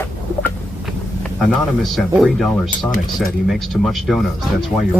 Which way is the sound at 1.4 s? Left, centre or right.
Centre.